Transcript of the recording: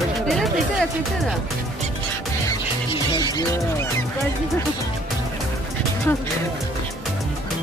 Tete, tete, tete.